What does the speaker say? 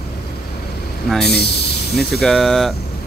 Nah, ini juga.